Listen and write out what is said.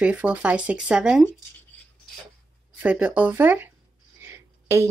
3, 4, 5, 6, 7. Flip it over. 8,